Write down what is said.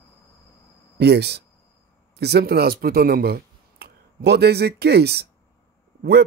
Yes, the same thing as proton number. But there is a case where